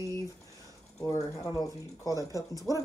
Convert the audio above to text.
Or I don't know if you call that peplums, whatever.